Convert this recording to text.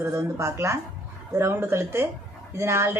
வந்து பார்க்கலாம். இது ரவுண்டு கழுத்து. இது நான் ஆல்ரெடி.